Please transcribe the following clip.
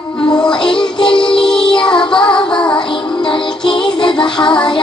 مو قلت لي يا بابا إنه الكذب حرام.